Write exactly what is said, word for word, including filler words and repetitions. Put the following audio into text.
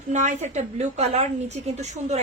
Nice একটা blue colour, নিচে কিন্তু সুন্দর।